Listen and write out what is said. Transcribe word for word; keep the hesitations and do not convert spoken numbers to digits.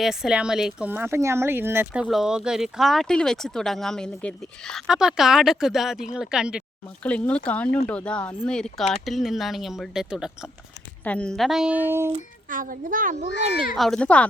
അസ്സലാമലൈക്കും. അപ്പം നമ്മൾ ഇന്നത്തെ വ്ളോഗ് ഒരു കാട്ടിൽ വെച്ച് തുടങ്ങാം എന്ന് കരുതി. അപ്പോൾ ആ കാടൊക്കെ ഇതാ നിങ്ങൾ കണ്ടിട്ട് മക്കൾ നിങ്ങൾ കാണുന്നുണ്ടോ? ഇതാ അന്ന് ഒരു കാട്ടിൽ നിന്നാണ് നമ്മളുടെ തുടക്കം. ടണ്ടടേ. അവിടുന്ന് പാമ്പും കണ്ടി. അവിടുന്ന് പാമ്പ്.